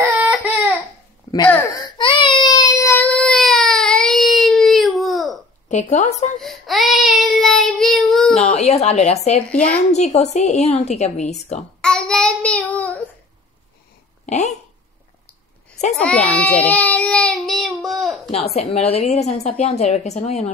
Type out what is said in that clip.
Che cosa? No, io allora, se piangi così io non ti capisco. Eh? Senza piangere. No, se me lo devi dire senza piangere perché sennò io non